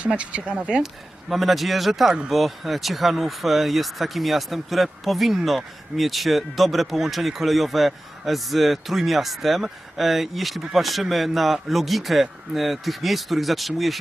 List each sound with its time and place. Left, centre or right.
0.2 s speech: right
1.3 s speech: centre